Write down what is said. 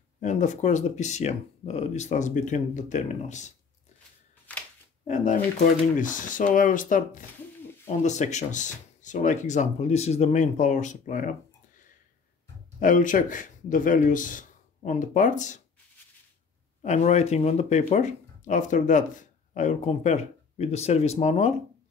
And of course the PCM, the distance between the terminals. And I'm recording this. So I will start on the sections. So like example, this is the main power supply. I will check the values on the parts. I'm writing on the paper. After that, I will compare with the service manual.